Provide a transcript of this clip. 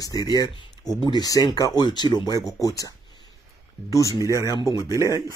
Extérieur au bout de 5 ans oyo Tshilombo aye kokotisa 12 milliards ya mbongo ebele.